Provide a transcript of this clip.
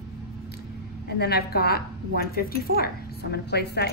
And then I've got 154. So I'm gonna place that